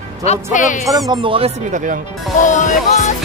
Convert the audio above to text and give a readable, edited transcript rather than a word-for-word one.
저 촬영 감독 하겠습니다, 그냥.